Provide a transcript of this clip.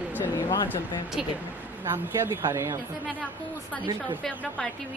चलिए वहाँ चलते हैं। ठीक है। मैम क्या दिखा रहे हैं आप? जैसे मैंने आपको उस वाली शॉप पे अपना पार्टी।